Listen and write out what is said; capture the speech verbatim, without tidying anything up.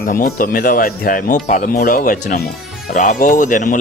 గ్రంథము తొమ్మిదవ అధ్యాయము పదమూడవ వచనము. రాబోవు దినముల.